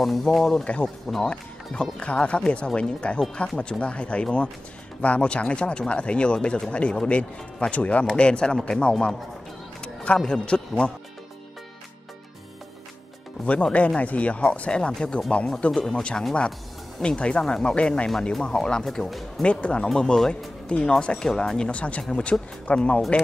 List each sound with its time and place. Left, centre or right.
0.0 s speech: centre
1.2 s speech: centre
9.8 s a sound: centre
13.5 s speech: left
18.9 s speech: centre
19.4 s speech: left